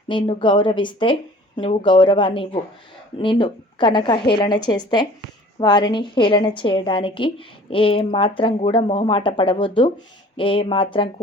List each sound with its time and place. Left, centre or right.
0.1 s a woman's voice: centre